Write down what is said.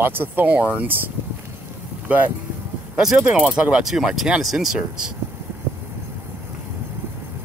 Lots of thorns. But that's the other thing I want to talk about too, my Tannus inserts.